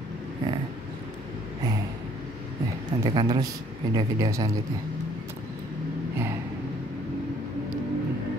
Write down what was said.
Ya. Nantikan terus video-video selanjutnya. Ya.